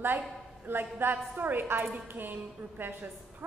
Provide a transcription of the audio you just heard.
Like that story, I became Rupesh's